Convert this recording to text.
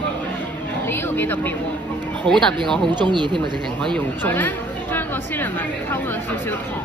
你呢個幾特別喎。好特別，我好中意添啊！直情可以用中。係咧，將個 cinnamon 溝咗少少糖。